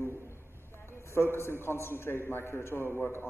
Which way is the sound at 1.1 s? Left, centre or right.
Left.